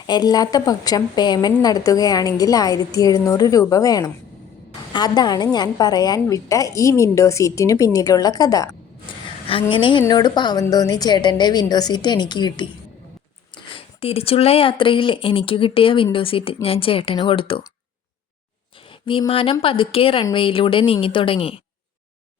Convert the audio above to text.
അല്ലാത്ത പക്ഷം പേയ്മെൻറ്റ് നടത്തുകയാണെങ്കിൽ 1700 രൂപ വേണം. അതാണ് ഞാൻ പറയാൻ വിട്ട ഈ വിൻഡോ സീറ്റിനു പിന്നിലുള്ള കഥ. അങ്ങനെ എന്നോട് പാവം തോന്നി ചേട്ടന്റെ വിൻഡോ സീറ്റ് എനിക്ക് കിട്ടി. തിരിച്ചുള്ള യാത്രയിൽ എനിക്ക് കിട്ടിയ വിൻഡോ സീറ്റ് ഞാൻ ചേട്ടന് കൊടുത്തു. വിമാനം പതുക്കെ റൺവേയിലൂടെ നീങ്ങിത്തുടങ്ങി.